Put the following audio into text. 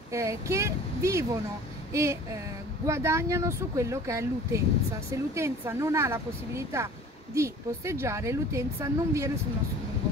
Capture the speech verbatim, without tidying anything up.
Eh, che vivono e eh, guadagnano su quello che è l'utenza. Se l'utenza non ha la possibilità di posteggiare, l'utenza non viene sul nostro lungomare.